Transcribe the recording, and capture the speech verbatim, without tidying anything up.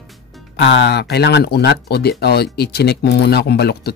Uh, kailangan unat o, di, o i-check mo muna kung baluktot.